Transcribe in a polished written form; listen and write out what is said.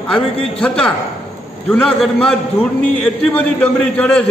આવી ગઈ છતાં જુનાગઢમાં ધૂળની એટલી બધી ડમરી ચડે છે.